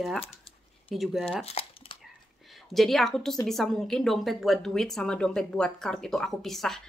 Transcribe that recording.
Ini juga. Jadi aku tuh sebisa mungkin dompet buat duit sama dompet buat card itu aku pisah.